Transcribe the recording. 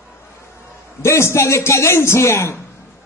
De esta decadencia.